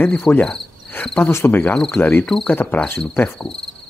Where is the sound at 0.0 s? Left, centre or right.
Left.